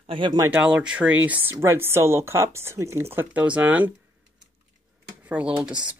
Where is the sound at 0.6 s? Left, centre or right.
Centre.